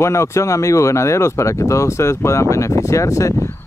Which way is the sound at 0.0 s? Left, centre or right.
Left.